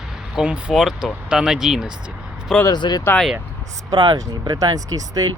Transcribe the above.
Комфорту та надійності. В продаж залітає справжній британський стиль.